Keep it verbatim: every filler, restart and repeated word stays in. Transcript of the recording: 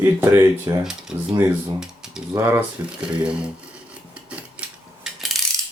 І третя знизу. Зараз відкриємо.